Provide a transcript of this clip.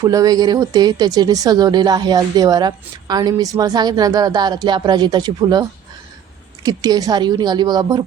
फुलं वगैरे होते त्याच्याने सजवलेलं आहे आज देवारा. आणि मी तुम्हाला सांगितलं ना, दारातल्या अपराजिताची फुलं किती सारी निघाली बघा. भरपूर.